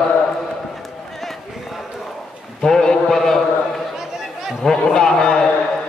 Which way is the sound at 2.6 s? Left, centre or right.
Centre.